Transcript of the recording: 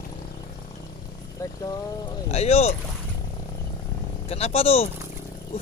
Strike coy. Ayo. Kenapa tuh?